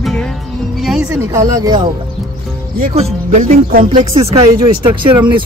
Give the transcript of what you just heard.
भी है, यहीं से निकाला गया होगा। ये कुछ बिल्डिंग कॉम्प्लेक्सेस का ये जो स्ट्रक्चर हमने।